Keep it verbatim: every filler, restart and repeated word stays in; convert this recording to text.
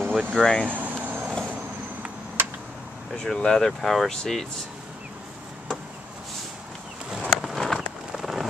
Wood grain. There's your leather power seats.